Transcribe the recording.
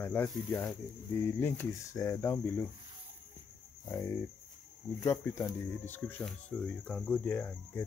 My last video, the link is down below. I will drop it on the description so you can go there and get.